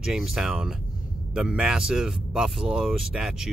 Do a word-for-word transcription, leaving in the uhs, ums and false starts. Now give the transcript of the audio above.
Jamestown, the massive buffalo statue.